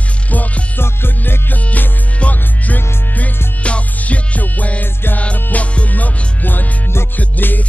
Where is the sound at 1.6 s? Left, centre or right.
Left.